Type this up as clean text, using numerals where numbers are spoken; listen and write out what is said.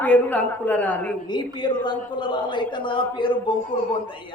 పేరు రంకుల రాణి. నీ పేరు రంకుల రాణి అయితే నా పేరు బొంకుడు బొందయ్య.